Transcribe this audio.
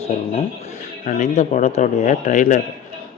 சொல்லணும். அண்ட் இந்த படத்தோடைய ட்ரைலர்.